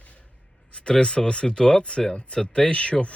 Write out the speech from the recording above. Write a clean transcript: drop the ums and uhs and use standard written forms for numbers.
Стресова ситуація — це те, що